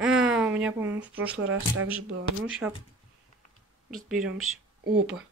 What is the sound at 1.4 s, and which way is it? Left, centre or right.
Speech, right.